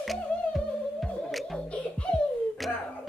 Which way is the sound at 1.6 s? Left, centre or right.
Left.